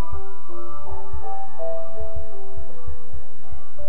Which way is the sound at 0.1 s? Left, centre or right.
Centre.